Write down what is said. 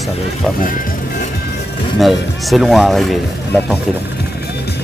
Ça va être pas mal. Mais c'est long à arriver, l'attente est longue.